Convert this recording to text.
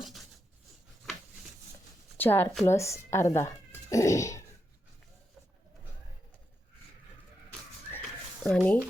4 plus अर्धा आणि.